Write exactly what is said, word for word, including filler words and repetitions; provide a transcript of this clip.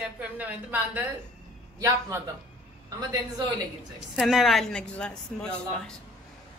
Yapıyorum demedi. Ben de yapmadım. Ama denize öyle girecek. Sen her haline güzelsin, boş Yalan. ver.